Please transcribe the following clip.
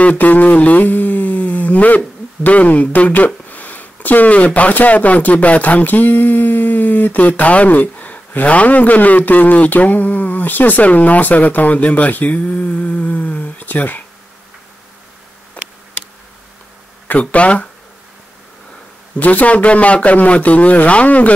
དེ་ཉིད་ལས་ནད་གདོན་སྡིག་སྒྲིབ་རྐྱེན་ངན་བག་ཆགས་དང་བཅས་པ་ཐམས་ཅད་དེ་དག་ནས་རང་གི་ལུས་དེ་ཉིད་ཀྱང་ཕྱི་གསལ་ནང་གསལ་དང་ལྡན་པ་ཞིག་གྱུར། དྲུག་པ། རྗེ་བཙུན་སྒྲོལ་མ་དཀར་མོ་དེ་ཉིད་རང་གི་